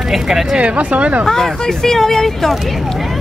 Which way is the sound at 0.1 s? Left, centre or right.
Centre.